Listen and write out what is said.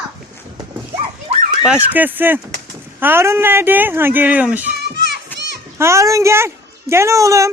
Başkası. Harun nerede? Ha, geliyormuş. Harun gel. Gel oğlum.